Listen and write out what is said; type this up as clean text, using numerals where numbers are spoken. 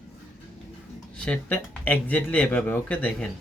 শেডটা এক্স্যাক্টলি এভাবে। ওকে, দেখেন।